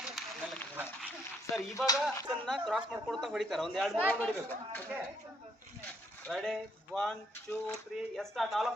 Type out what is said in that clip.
Sir, ಇವಾಗ cross ಮಾಡ್ಕೊಡ್ತಾ ಹೊಡಿತಾರೆ. ಒಂದ್ ಎರಡು ಮೂರು ರೌಂಡ್ ಹೊಡಿಬೇಕು. Okay, ready, 1, 2, 3, yes, start all.